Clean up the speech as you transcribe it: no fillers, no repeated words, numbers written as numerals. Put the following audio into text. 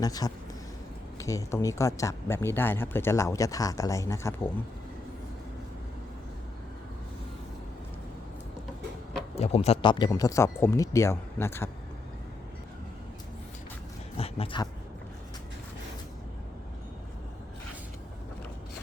นะครับ โอเค ตรงนี้ก็จับแบบนี้ได้นะครับเผื่อจะเหลาจะถากอะไรนะครับผม เดี๋ยวผม stop เดี๋ยวผมทดสอบคมนิดเดียวนะครับ นะครับ